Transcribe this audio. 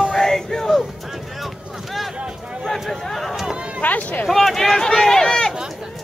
Pressure. Come on, Casper!